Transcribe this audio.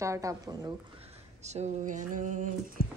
Start ಆಪುಂಡು. So ಯಾನು.